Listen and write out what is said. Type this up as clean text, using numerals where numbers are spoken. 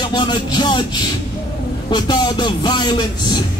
Want to judge with all the violence.